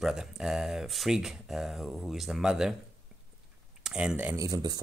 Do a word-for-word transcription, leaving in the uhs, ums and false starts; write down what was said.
Brother, uh, Frigg, uh, who is the mother, and, and even before.